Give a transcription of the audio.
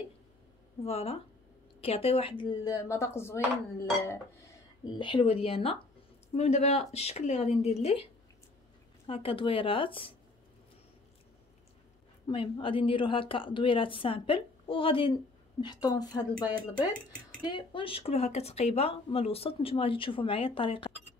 Voilà، كيعطي واحد المذاق زوين الحلوة ديالنا. المهم دابا الشكل اللي غادي ندير ليه هكا دويرات. المهم غادي نديرو هكا دويرات simples وغادي نحطوهم في هذا البياض البيض ونشكلو هكا تقيبه من الوسط. نتوما غادي تشوفوا معايا الطريقة.